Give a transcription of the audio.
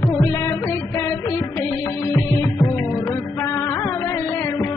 புலவு கவிதை ஒரு பாவலர்.